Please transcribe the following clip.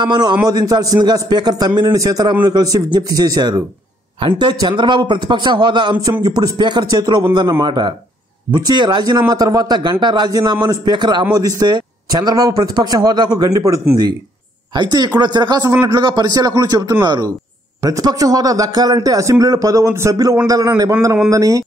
ఆమోదించాల్సిందిగా speaker Tammineni సీతారాంను కలిసి విజ్ఞప్తి చేశారు. అంటే చంద్రబాబు ప్రతిపక్ష హోదా అంశం ఇప్పుడు స్పీకర్ చేతిలో ఉందన్నమాట. బుచ్చయ్య రాజీనామా తర్వాత గంటా రాజీనామాను స్పీకర్ ఆమోదిస్తే చంద్రబాబు ప్రతిపక్ష హోదాకు గండిపడుతుంది. అయితే ఇక్కడ తిరకాసు ఉన్నట్లుగా పరిశీలకులు చెబుతున్నారు. ప్రతిపక్ష హోదా దక్కాలంటే అసెంబ్లీలో 10వ వంతు సభ్యులు ఉండాలన్న నిబంధన ఉందని,